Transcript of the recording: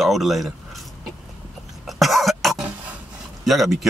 Older lady. Y'all gotta be careful.